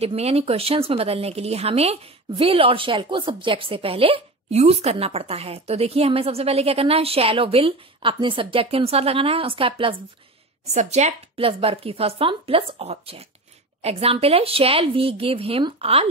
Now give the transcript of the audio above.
में यानी क्वेश्चंस में बदलने के लिए हमें विल और शैल को सब्जेक्ट से पहले यूज करना पड़ता है। तो देखिए, हमें सबसे पहले क्या करना है, शैल और विल अपने सब्जेक्ट के अनुसार लगाना है, उसका plus subject plus verb की first form plus object. Example है, shall we give him a